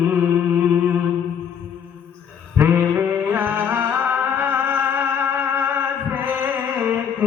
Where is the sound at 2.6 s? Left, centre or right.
Right.